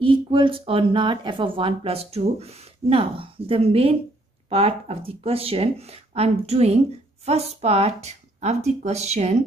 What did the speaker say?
equals or not f of 1 plus 2. Now the main part of the question, I'm doing first part of the question.